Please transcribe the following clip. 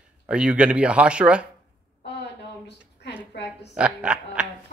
Are you going to be a Hashira? No, I'm just kind of practicing.